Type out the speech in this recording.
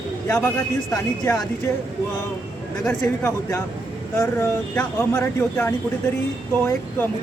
या भागातील स्थानिक ज्या आधीचे नगरसेविका होत्या, तर त्या अमराठी होत्या आणि कुठेतरी तो एक.